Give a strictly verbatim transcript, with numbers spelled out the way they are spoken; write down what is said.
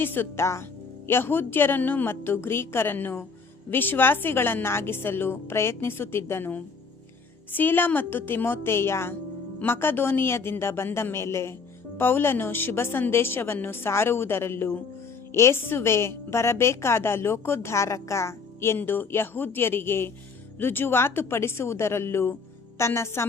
ಸುತ್ತಾ ಯಹೂದ್ಯರನ್ನು ಮತ್ತು ಗ್ರೀಕರನ್ನು ವಿಶ್ವಾಸಿಗಳನ್ನಾಗಿಸಲು ಪ್ರಯತ್ನಿಸುತ್ತಿದ್ದನು. ಸೀಲ ಮತ್ತು ತಿಮೊಥೆಯ ಮಕದೋನಿಯದಿಂದ ಬಂದ ಮೇಲೆ ಪೌಲನು ಶುಭಸಂದೇಶವನ್ನು ಸಾರುವುದರಲ್ಲೂ ಯೇಸುವೇ ಬರಬೇಕಾದ ಲೋಕೋದ್ಧಾರಕ ಎಂದು ಯಹೂದ್ಯರಿಗೆ ರುಜುವಾತುಪಡಿಸುವುದರಲ್ಲೂ ತನ್ನ.